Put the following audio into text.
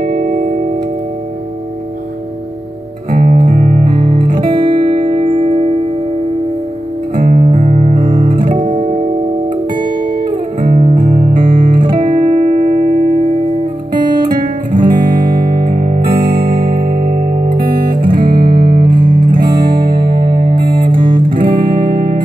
(no speech)